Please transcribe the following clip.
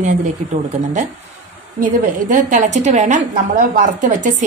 ഞാൻ ഇതിലേക്ക് ഇട്ട് കൊടുക്കുന്നുണ്ട്. ഇനി ഇത് തിളച്ചിട്ട് വേണം നമ്മൾ വറുത്ത് വെച്ച.